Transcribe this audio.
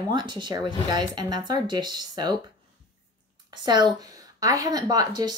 Want to share with you guys, and that's our dish soap. So I haven't bought dish